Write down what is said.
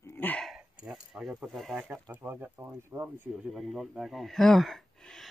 Yeah, I gotta put that back up. That's why I got all these welding shields, see if I can weld it back on. Oh.